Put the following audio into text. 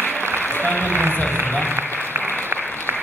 Stai pentru un selfie, da?